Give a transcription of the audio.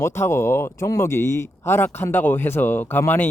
못하고 종목이 하락한다고 해서 가만히.